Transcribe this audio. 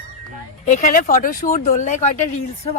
এখানে ফটোশুট, দোলনায় কয়েকটা রিলসও।